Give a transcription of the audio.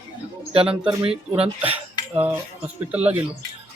त्यानंतर मी तुरंत हॉस्पिटलला गेलो.